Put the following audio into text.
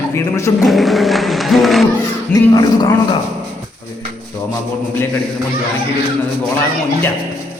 വീണ്ടും goal, goal! നിങ്ങളിത് കാണുക. തോമ ബോൾ മുമ്പിലേക്ക് അടിക്കുമ്പോൾ ജോനക്കി അത് ഗോളാകുമോ? ഇല്ല.